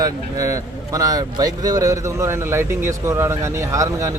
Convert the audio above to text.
మన bike driver ఎవరైతే ఉన్నారో ఆయన లైటింగ్ వేసుకోవడం కానీ, హార్న్ కానీ.